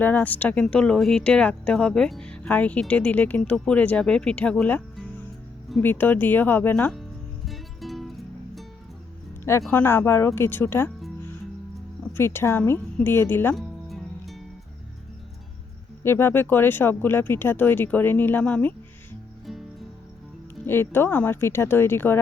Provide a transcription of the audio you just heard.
আঁচটা কিন্তু লো হিটে রাখতে হবে, হাই হিটে দিলে কিন্তু পুড়ে যাবে পিঠাগুলা, ভিতর দিয়ে হবে না। এখন আবারও কিছুটা পিঠা আমি দিয়ে দিলাম। এভাবে করে সবগুলা পিঠা তৈরি করে নিলাম আমি। এই তো আমার পিঠা তৈরি করা।